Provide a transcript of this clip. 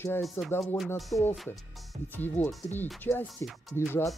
Получается довольно толстым, ведь его три части лежат.